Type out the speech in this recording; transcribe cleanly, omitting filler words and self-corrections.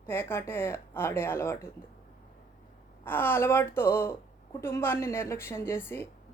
పేకాటే ఆడే అలవాటు ఉంది. ఆ అలవాటుతో కుటుంబాన్ని నిర్లక్ష్యం చేసి.